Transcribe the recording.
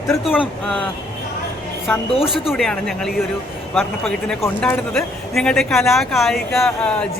എത്രത്തോളം സന്തോഷത്തോടെയാണ് ഞങ്ങൾ ഈ ഒരു വർണ്ണപ്പകിട്ടിനെ കൊണ്ടാടുന്നത്. ഞങ്ങളുടെ കലാ കായിക.